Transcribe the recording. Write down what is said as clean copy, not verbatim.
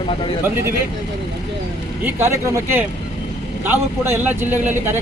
ಬಂದಿದ್ದೀವಿ. ಈ ಕಾರ್ಯಕ್ರಮಕ್ಕೆ ನಾವು ಕೂಡ ಎಲ್ಲ ಜಿಲ್ಲೆಗಳಲ್ಲಿ ಕಾರ್ಯ.